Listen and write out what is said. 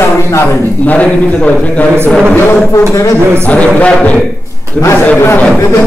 Lui n-are nimic. N-are nimic, dar cred că are grade. Eu punct de vedere. Are grade. Trebuie să aibă grade.